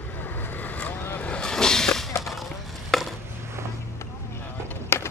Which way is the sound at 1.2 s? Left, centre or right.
Centre.